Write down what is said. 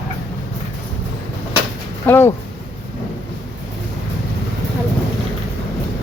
Hello.